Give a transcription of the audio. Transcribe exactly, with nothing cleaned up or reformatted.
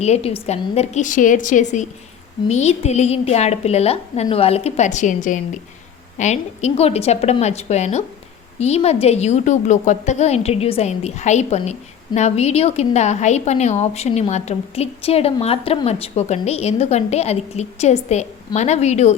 రిలేటివ్స్కి అందరికీ షేర్ చేసి మీ తెలుగింటి ఆడపిల్లల నన్ను వాళ్ళకి పరిచయం చేయండి. అండ్ ఇంకోటి చెప్పడం మర్చిపోయాను, ఈ మధ్య యూట్యూబ్లో కొత్తగా ఇంట్రడ్యూస్ అయింది హైప్ అని. నా వీడియో కింద హైప్ అనే ఆప్షన్ని మాత్రం క్లిక్ చేయడం మాత్రం మర్చిపోకండి. ఎందుకంటే అది క్లిక్ చేస్తే మన వీడియో.